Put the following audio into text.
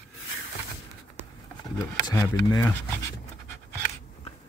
A little tab in there.